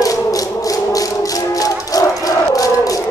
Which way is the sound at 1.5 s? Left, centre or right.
Left.